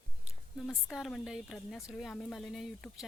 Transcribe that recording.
नमस्कार मंडळी, प्रज्ञा सुर्वे आम्ही मालिनी यूट्यूब.